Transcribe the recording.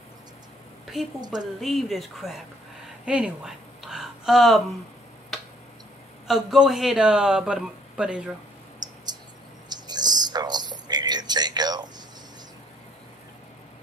People believe this crap. Anyway, go ahead, Brother Israel. This is coming from Media Takeout.